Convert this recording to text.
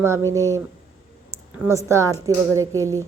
मामीने मस्त आरती वगैरे केली.